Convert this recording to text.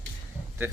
Te.